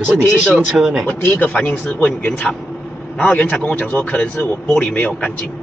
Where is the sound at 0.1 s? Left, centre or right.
Centre.